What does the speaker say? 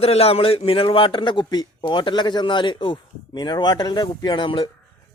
മാത്രമല്ല, നമ്മൾ മിനറൽ വാട്ടറിന്റെ കുപ്പി ഹോട്ടലിലൊക്കെ ചെന്നാൽ മിനറൽ വാട്ടറിന്റെ കുപ്പിയാണ് നമ്മൾ.